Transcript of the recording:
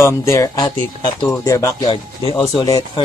From their attic up to their backyard. They also let her.